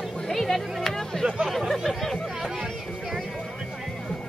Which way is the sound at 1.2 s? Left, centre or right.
Right.